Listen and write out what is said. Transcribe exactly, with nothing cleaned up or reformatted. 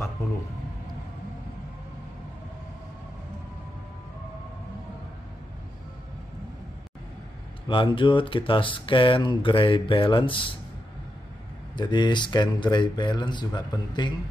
empat puluh. Lanjut kita scan gray balance. Jadi scan gray balance juga penting.